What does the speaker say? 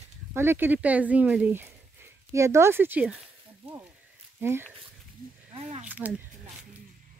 Olha aquele pezinho ali. E é doce, tia? É bom. É. Vai lá. Olha.